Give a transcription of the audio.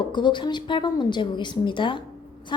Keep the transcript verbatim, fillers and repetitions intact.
워크북 삼십팔 번 문제 보겠습니다.